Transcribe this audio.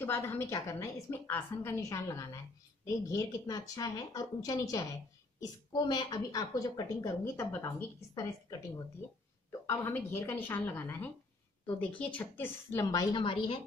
के बाद हमें क्या करना है, इसमें आसन का निशान लगाना है। देखिए घेर कितना अच्छा है और ऊंचा नीचा है। इसको मैं अभी आपको जब कटिंग करूंगी तब बताऊंगी कि किस तरह इसकी कटिंग होती है। तो अब हमें घेर का निशान लगाना है। तो देखिए 36 लंबाई हमारी है।